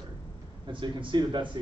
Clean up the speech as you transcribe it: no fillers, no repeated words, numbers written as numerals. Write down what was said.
And so you can see that that's the